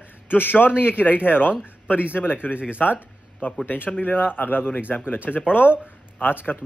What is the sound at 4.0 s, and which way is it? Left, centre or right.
A man's voice, left.